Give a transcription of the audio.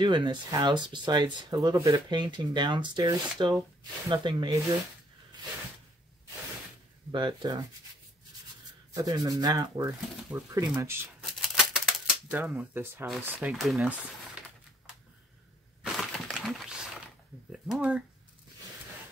Do in this house besides a little bit of painting downstairs still, nothing major. But other than that, we're pretty much done with this house, thank goodness. Oops, a bit more.